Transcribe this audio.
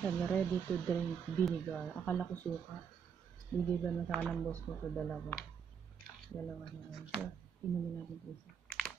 Sabi, ready to drink vinegar. Akala ko suka. Bigay ba naman sa akin ng boss ko to dalawa. Dalawa na lang. So, inumin natin ito isa.